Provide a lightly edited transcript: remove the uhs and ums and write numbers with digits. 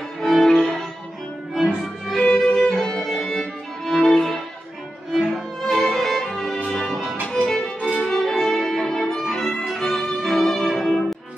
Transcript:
(no speech)